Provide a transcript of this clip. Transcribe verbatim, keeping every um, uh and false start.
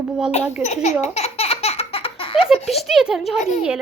Bu vallahi götürüyor. Neyse, pişti yeterince, hadi yiyelim.